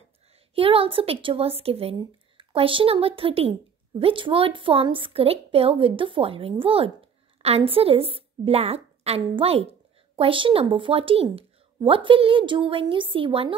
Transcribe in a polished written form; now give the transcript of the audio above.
Here also picture was given. Question number 13. Which word forms correct pair with the following word? Answer is black and white. Question number 14. What will you do when you see one